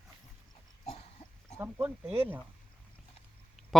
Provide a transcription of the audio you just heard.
ทำก้นตีนเหรอ